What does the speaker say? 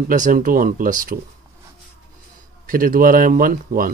Plus M2 1 plus 2, फिर दोबारा M1 1।